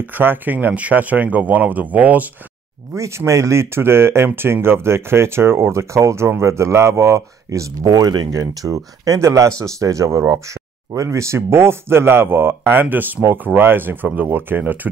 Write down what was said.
Cracking and shattering of one of the walls, which may lead to the emptying of the crater or the cauldron where the lava is boiling into in the last stage of eruption. When we see both the lava and the smoke rising from the volcano.